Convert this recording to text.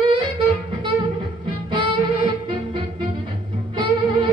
(no speech)